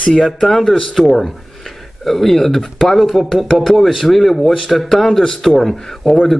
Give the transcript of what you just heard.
See a thunderstorm. Pavel Popovich really watched a thunderstorm over the